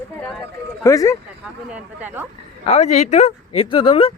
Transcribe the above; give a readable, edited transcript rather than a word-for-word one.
ખુશ? આવજે હિતુ, હિતુ તમે.